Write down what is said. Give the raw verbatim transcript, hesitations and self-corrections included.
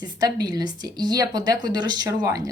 Стабільності, є подекуди розчарування.